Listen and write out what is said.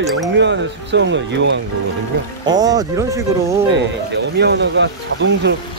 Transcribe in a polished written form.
역류하는 습성을 이용한 거거든요. 아, 이런 식으로. 네, 이제 어미연어가 자동스럽게.